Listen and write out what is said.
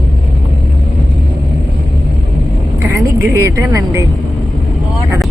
కానీ గ్రేటేనండి.